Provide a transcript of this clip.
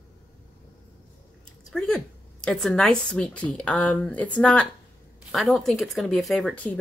It's pretty good. It's a nice sweet tea. It's not, I don't think it's going to be a favorite tea,